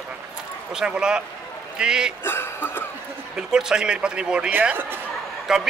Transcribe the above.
था। उसने बोला कि बिल्कुल सही मेरी पत्नी बोल रही है, कभी।